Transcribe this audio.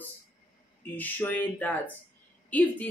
Is showing that if this.